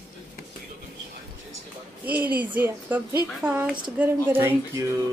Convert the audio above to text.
ये लीजिए आपका ब्रेकफास्ट गरम गरम। Thank you.